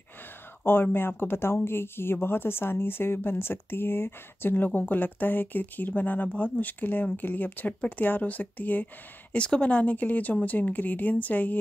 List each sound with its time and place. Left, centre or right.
0.9 s speech: left